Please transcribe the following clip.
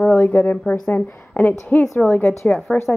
Really good in person, and it tastes really good too. At first I